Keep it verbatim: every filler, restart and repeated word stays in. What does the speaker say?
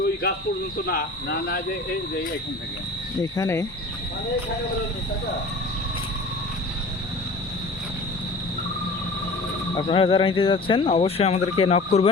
ওই গাছ পর্যন্ত না। না না, যে এই যে এখান থেকে। এখানে আপনারা যারা নিতে যাচ্ছেন অবশ্যই আমাদেরকে নক করবেন।